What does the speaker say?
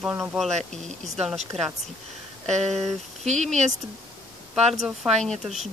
Wolną wolę i zdolność kreacji. Film jest bardzo fajnie też.